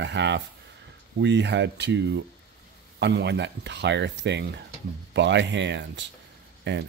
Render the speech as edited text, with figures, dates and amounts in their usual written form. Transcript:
A half. We had to unwind that entire thing by hand and